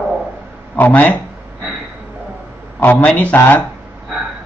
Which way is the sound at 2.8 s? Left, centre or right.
Left.